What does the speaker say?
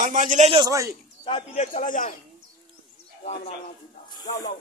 हनुमान जी ले लो भाई, चाय पी ले चला जाए। राम राम राम सीता, जाओ लाओ।